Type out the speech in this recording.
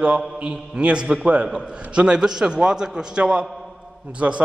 I niezwykłego. Że najwyższe władze Kościoła w zasadzie